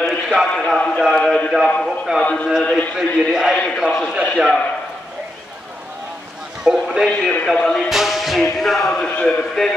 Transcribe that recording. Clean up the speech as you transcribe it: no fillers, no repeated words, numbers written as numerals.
Rick Schakenraad die daar voorop gaat in race 2 hier, de eigen klasse 6 jaar. Ook voor deze heren geldt alleen maar geen finale, dus de verdeling.